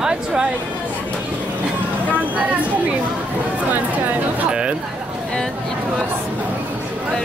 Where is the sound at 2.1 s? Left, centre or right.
Right.